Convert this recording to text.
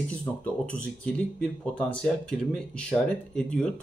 8.32'lik bir potansiyel primi işaret ediyor.